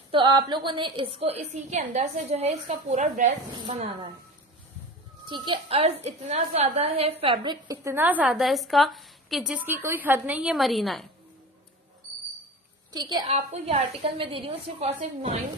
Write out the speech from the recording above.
तो आप लोगों ने इसको इसी के अंदर से जो है इसका पूरा ड्रेस बनाना है, ठीक है। अर्ज इतना ज्यादा है, फैब्रिक इतना ज्यादा है इसका कि जिसकी कोई हद नहीं है, मरीना है, ठीक है। आपको ये आर्टिकल मैं दे रही हूँ सिर्फ और सिर्फ 9।